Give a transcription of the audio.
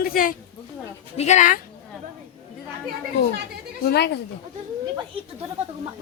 দিছে বিকেলা ও ওই মায়ের কাছে দে।